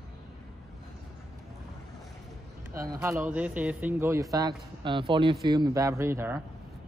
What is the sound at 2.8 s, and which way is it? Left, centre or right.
Speech, centre.